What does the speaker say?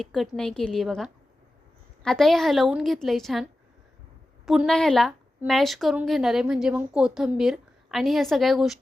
Cut नाही केली आहे बघा. आता हे हलवून घेतलं आहे छान. पुन्हा ह्याला मॅश करून घेणार आहे, म्हणजे मग कोथिंबीर आणि ह्या सगळ्या गोष्टी.